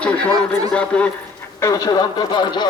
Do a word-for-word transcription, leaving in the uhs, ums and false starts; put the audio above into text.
ষোলো দিন ব্যাপী এই চূড়ান্ত পর্যায়ে।